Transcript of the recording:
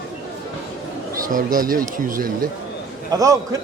Sardalya 250. Adam.